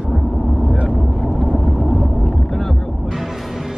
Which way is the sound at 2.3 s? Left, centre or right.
Centre.